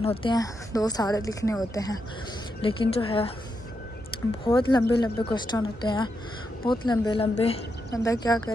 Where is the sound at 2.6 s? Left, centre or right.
Centre.